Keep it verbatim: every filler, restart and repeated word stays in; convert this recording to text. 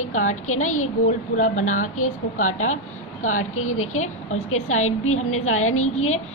काट के ना ये गोल पूरा बना के इसको काटा, काट के ये देखें, और इसके साइड भी हमने ज़ाया नहीं किए।